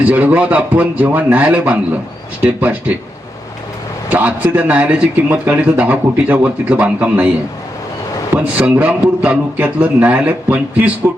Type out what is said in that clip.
जळगावात आपण जेव्हा न्यायालय बांधलं step by step, तर आजचं त्या न्यायालयाची किंमत काढली तर 10 कोटीच्या वर तिथलं बांधकाम नाही आहे. पण संग्रामपूर तालुक्यातलं न्यायालय 25 कोटी.